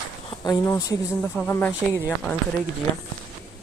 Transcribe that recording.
Ayın 18'inde falan ben şeye gideceğim. Ankara'ya gideceğim.